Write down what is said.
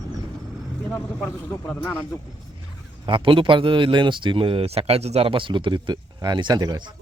आपण दुपारचं लय नसते, मग सकाळचं जरा बसलो तर इथं आणि संध्याकाळचं.